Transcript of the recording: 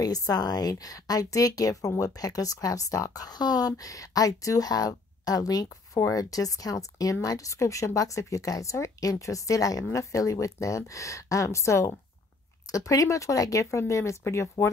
Sign I did get from woodpeckerscrafts.com. I do have a link for discounts in my description box if you guys are interested. I am an affiliate with them. So pretty much what I get from them is pretty affordable.